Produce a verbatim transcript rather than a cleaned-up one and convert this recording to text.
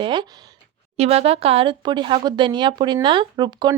ಇವಾಗ ಖಾರದ ಪುಡಿ ಹಾಗೂ ಧನಿಯಾ ಪುಡಿನ ರುಬ್ಕೊಂಡು.